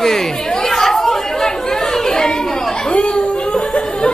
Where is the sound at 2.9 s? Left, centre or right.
Left.